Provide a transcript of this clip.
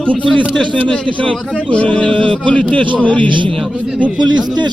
Популістичне, я навіть не кажу, політичного рішення. Популістичне.